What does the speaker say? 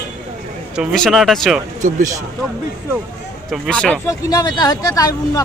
2400 না 2800? 2400। 2400। 2400। কিনা বেচা হচ্ছে তাই।